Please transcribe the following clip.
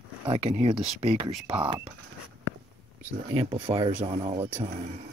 I can hear the speakers pop. So the amplifier's on all the time.